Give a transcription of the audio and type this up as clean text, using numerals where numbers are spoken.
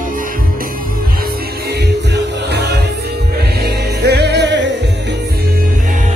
Hey.